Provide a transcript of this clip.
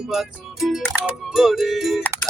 পাথরের নগরে।